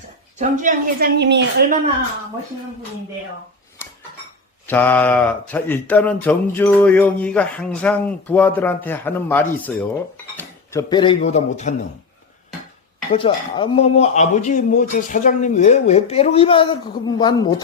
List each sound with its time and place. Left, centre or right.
0.3 s speech: right
3.8 s dishes: centre
4.6 s speech: centre; by 11.7 s left
13.1 s speech: left